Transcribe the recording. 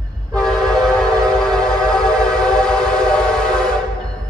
(no speech)